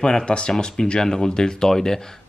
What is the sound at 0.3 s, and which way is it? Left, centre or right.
Speech, left.